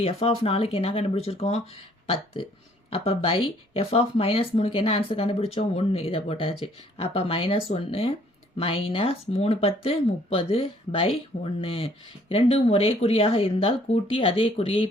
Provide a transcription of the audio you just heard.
F of 4க்கு என்ன கண்டுபிடிச்சிருக்கோம்? 10. அப்போ by F of minus 3க்கு என்ன ஆன்சர் கண்டுபிடிச்சோம்? 1. இதை போட்டாச்சு. அப்போ மைனஸ் 1 மைனஸ் 3 10 30 பை 1. இரண்டும் ஒரே குறியாக இருந்தால் கூட்டி அதே குறியை.